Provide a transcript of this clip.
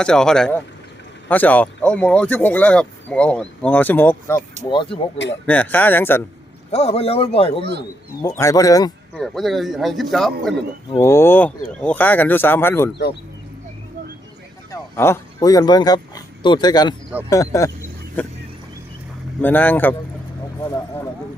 จะเอาเท่าไหร่ เขาจะเอา เอาหมองเอา16แล้วครับหมองเอา มองเอา16 ครับหมองเอา16นั่นแหละ เนี่ยค่าหยังสั่น ถ้าเพิ่นแล้วมันบ่ให้ผมอยู่นี่ บ่ให้บ่ถึง เนี่ยผมจะให้13เพิ่นนั่นน่ะ โอ้โอ้ค่ากันอยู่3,000หุ่น ครับ เอาคุยกันเบิ่งครับ ตูดใส่กัน ครับ แม่นางครับ เอาค่าละค่าละ